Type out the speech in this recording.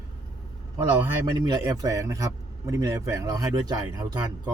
เพราะเราให้ไม่ได้มีอะไรแอบแฝงนะครับ ไม่ได้มีอะไรแอบแฝงเราให้ด้วยใจนะครับทุกท่านก็